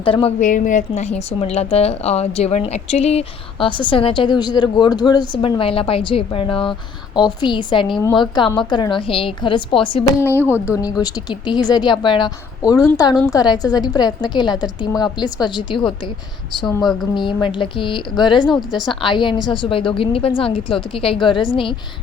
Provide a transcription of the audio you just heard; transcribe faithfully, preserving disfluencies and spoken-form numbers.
तर मग वेळ मिळत नाही. सो म्हटलं तर जेवण ॲक्च्युली असं सणाच्या दिवशी तर गोडधोडच बनवायला पाहिजे, पण ऑफिस आणि मग कामं करणं हे खरंच पॉसिबल नाही होत. दोन्ही गोष्टी कितीही जरी आपण ओढून ताणून करायचा जरी प्रयत्न केला तर ती मग आपलीच फजिती होते. सो मग मी म्हटलं की गरज नव्हती, तसं आई आणि सासूबाई दोघींनी पण सांगितलं होतं की काही गरज नाही.